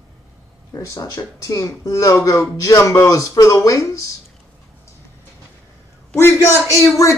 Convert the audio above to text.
Terry Sawchuk team logo jumbos for the Wings. We've got a